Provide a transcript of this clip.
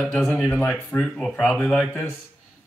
That doesn't even like fruit will probably like this.